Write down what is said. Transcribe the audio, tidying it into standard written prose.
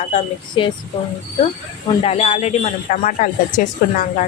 బాగా మిక్స్ చేసుకుంటూ ఉండాలి. ఆల్రెడీ మనం టమాటాలు కట్ చేసుకున్నాం.